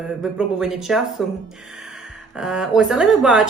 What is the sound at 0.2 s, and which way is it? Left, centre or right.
Speech, centre.